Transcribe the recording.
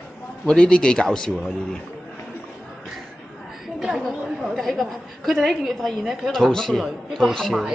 喂，呢啲幾搞笑啊！呢啲。佢哋咧會發現咧，佢一個男一個女，一個合埋。